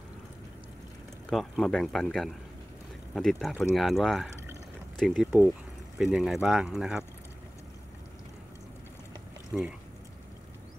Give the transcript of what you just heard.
ก็มาแบ่งปันกัน มาติดตามผลงานว่า สิ่งที่ปลูกเป็นยังไงบ้างนะครับ นี่